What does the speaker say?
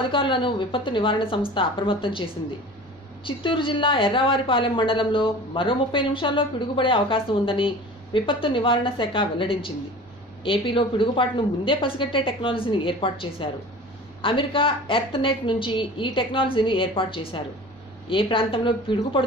అధికారులను విపత్తు నివారణ సంస్థ అప్రమత్తం చేసింది. చిత్తూరు జిల్లా ఎర్రావారిపాలెం మండలంలో మరో 30 నిమిషాల్లో పిడుగుపడే అవకాశం ఉందని విపత్తు నివారణ శాఖ వెల్లడించింది. ఏపీలో పిడుగుపాటును ముందే పసిగట్టే టెక్నాలజీని ఏర్పాటు చేశారు. అమెరికా ఎర్త్నెట్ నుంచి ఈ టెక్నాలజీని ఏర్పాటు చేశారు. ఏ ప్రాంతంలో పిడుగు